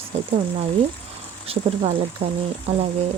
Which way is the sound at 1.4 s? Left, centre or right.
Right.